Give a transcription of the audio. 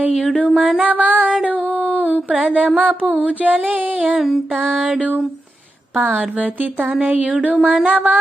మనవాడు ప్రథమ పూజలే అంటాడు. పార్వతి తనయుడు మనవా.